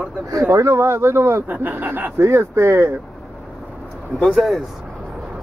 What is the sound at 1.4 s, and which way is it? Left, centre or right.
Speech, right.